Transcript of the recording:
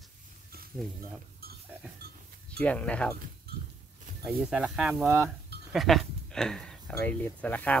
นี่นะครับ เชื่องนะครับ ไปอยู่สารคามบ่ เอาไปเรียนสารคาม